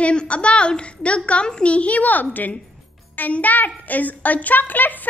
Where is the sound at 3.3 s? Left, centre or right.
Left.